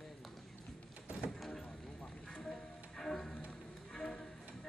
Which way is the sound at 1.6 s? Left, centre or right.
Left.